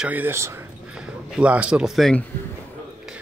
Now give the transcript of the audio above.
Show you this last little thing.